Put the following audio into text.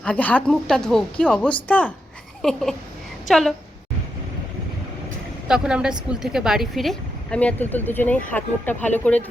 আগে হাত মুখটা ধো, কি অবস্থা। চলো। তখন আমরা স্কুল থেকে বাড়ি ফিরে আমি আর তুলতুল দুজনেই হাত মুখটা ভালো করে।